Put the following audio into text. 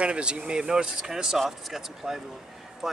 Kind of, as you may have noticed, it's kind of soft. It's got some pliability.